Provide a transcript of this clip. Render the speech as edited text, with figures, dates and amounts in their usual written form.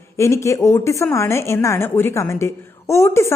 എനിക്ക് ഓട്ടിസം ആണ് എന്നാണ് ഒരു കമന്റ്. ഓട്ടിസം.